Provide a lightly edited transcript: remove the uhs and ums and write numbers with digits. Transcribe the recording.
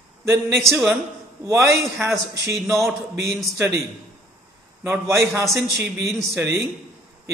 Then next one, why has she not been studying? Not why hasn't she been studying.